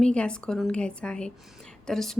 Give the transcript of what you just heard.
Gas करून घ्यायचा आहे. तर.